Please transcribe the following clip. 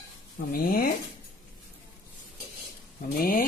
Mummy, mummy.